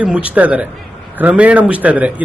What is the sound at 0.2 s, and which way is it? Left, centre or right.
A man's voice, right.